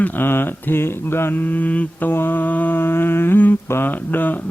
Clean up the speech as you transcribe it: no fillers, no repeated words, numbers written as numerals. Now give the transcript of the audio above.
Adhigantvā